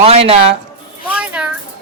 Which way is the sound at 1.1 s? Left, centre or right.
Centre.